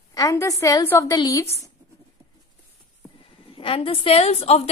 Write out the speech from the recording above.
And the cells of the leaves